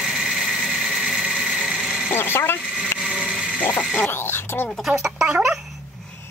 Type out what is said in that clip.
Bring out the shoulder. Beautiful. Okay, come in with the tailstock die holder.